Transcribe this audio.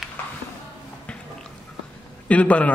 இது பாருங்க.